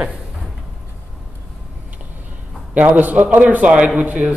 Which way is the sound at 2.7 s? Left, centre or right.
Right.